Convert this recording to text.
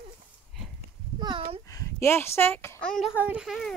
Mom. Yes, Ek? I want to hold hands.